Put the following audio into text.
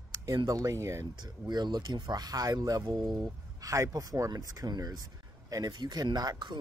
in the land. We are looking for high level, high performance cooners. And if you cannot coon,